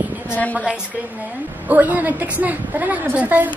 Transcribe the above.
Init, sarap mag-ice cream na yan. Oh, ayan, nag-text na. Tara na, labas na tayo.